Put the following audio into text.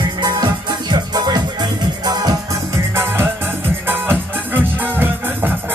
मोनोब्ला सोरलाबायनाय मोनाब्ला मोनाब्ला मोनाब्ला गोसोआनो।